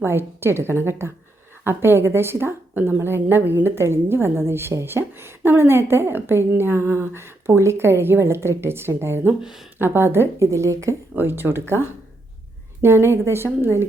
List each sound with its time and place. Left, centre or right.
0.0 s a woman's voice: right
11.1 s a woman's voice: right